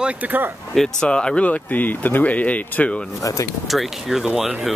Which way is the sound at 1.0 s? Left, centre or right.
Centre.